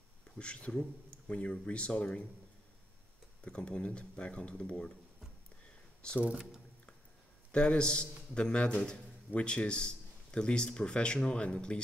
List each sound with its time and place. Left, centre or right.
0.4 s a man's voice: left
3.4 s a man's voice: centre
6.3 s speech: centre
7.5 s a man's voice: left